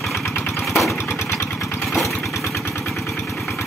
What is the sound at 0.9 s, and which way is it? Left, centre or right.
Engine, left.